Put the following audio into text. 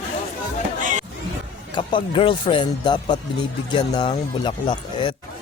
Kapag girlfriend, dapat binibigyan ng bulaklak.